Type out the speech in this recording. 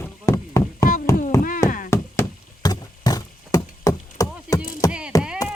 ถ้าถือมา โอ้สิยืนเท่แท้